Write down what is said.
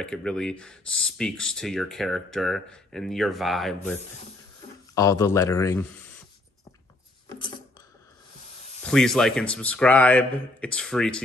It really speaks to your character and your vibe with all the lettering. Please like and subscribe. It's free to